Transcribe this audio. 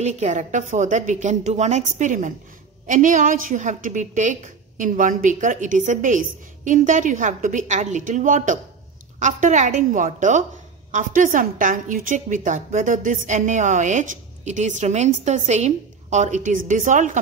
Character. For that we can do one experiment. NaOH you have to be take in one beaker, it is a base. In that you have to be add little water. After adding water, after some time you check with that whether this NaOH it is remains the same or it is dissolved.